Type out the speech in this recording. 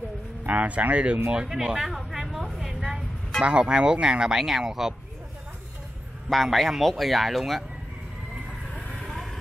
À, sẵn đây đường mua. Cái này 3 hộp 21 ngàn đây. 3 hộp 21 ngàn là 7 ngàn một hộp. 3 7 21 y dài luôn á.